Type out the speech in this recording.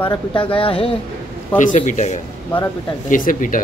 मारा पीटा गया है। कैसे पीटा गया? मारा पीटा गया। कैसे पीटा?